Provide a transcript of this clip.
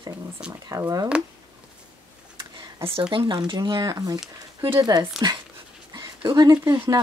Things. I'm like, hello? I still think Namjoon here. I'm like, who did this? Who wanted the